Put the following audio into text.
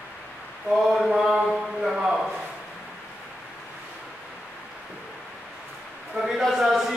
Koul mwahu, pwuhla mwahu. Pekihda sasi.